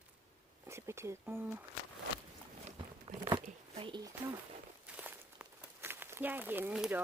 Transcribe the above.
สิไปถืองู ไปอีก ไปอีกเนาะ ยายเห็นอยู่ดอก